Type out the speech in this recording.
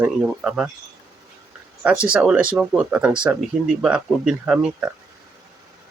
Ng iyong ama? At si Saul ay sumagot at nagsabi, "Hindi ba ako Benjamita?